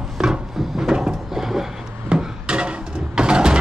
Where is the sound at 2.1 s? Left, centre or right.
Centre.